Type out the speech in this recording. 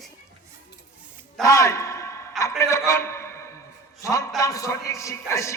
তাই আপনি যখন সন্তান সঠিক শিক্ষা।